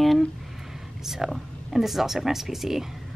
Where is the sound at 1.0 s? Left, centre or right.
Centre.